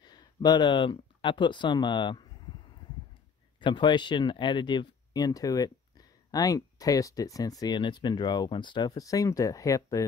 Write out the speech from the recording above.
But I put some compression additive into it. I ain't tested it since then. It's been drove and stuff. It seemed to help the